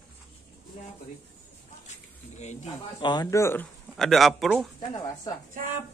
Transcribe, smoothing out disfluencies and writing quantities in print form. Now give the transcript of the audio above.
Ada apa, ro?